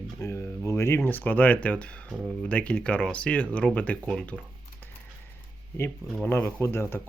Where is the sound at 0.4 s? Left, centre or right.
Left.